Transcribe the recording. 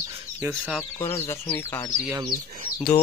ये सांप को ना जख्मी काट दिया हमें। दो।